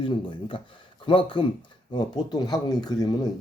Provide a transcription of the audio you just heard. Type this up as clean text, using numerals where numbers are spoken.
거예요. 그러니까 그만큼 보통 화공이 그리면은.